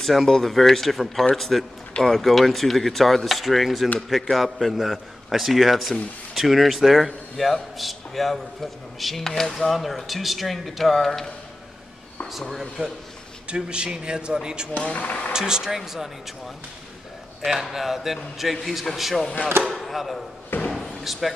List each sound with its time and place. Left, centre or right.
0.0 s a man's voice: centre
12.3 s speech: centre
13.6 s speech: right
14.9 s speech: left
15.3 s speech: centre
17.5 s a man's voice: centre
20.7 s slam: centre